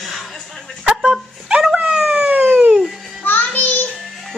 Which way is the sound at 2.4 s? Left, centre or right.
Right.